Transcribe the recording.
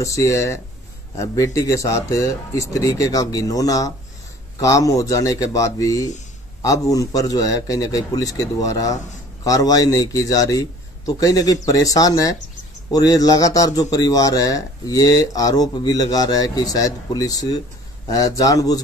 वर्षीय बेटी के साथ इस तरीके का घिनौना काम हो जाने के बाद भी अब उन पर जो है कहीं ना कहीं पुलिस के द्वारा कार्रवाई नहीं की जा रही, तो कहीं ना कहीं परेशान है। और ये लगातार जो परिवार है ये आरोप भी लगा रहा है कि शायद पुलिस जानबूझ।